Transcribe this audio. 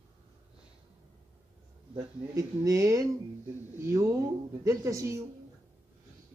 ده 2. 2 U delta C U.